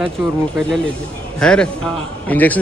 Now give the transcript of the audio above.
चूरमू पहले ले। है रे। हाँ। इंजेक्शन।